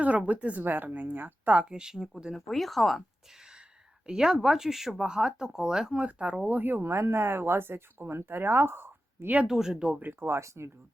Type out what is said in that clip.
Зробити звернення. Так, я ще нікуди не поїхала. Я бачу, що багато колег моїх тарологів в мене лазять в коментарях. Є дуже добрі, класні люди.